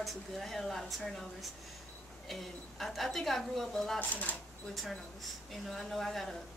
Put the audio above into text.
Too good. I had a lot of turnovers, and I think I grew up a lot tonight with turnovers. You know, I know I gotta